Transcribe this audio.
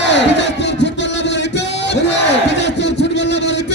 Bijajpur football lover hip Bijajpur football lover.